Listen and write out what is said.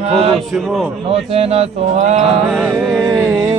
ברוך שמו. נותן התורה.